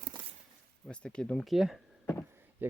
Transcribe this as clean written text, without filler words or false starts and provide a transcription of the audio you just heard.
Ось такі думки.